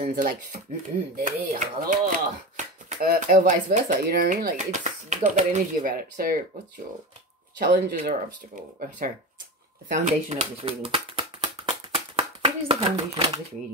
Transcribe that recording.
Are like, or vice versa, you know what I mean? Like, it's got that energy about it. So, what's your challenges or obstacle? Oh, sorry, the foundation of this reading. What is the foundation of this reading?